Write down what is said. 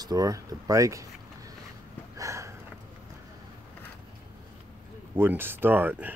Store. The bike wouldn't start.